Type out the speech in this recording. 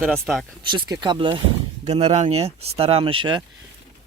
Teraz tak, wszystkie kable generalnie staramy się.